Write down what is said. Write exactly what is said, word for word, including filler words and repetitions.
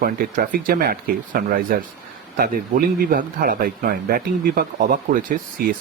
পয়েন্টের ট্রাফিক জ্যামে আটকে সানরাইজার্স। তাদের বোলিং বিভাগ ধারাবাহিক নয়, ব্যাটিং বিভাগ অবাক করেছে সিএস।